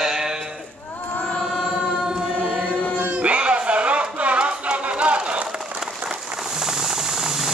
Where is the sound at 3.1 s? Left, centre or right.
Right.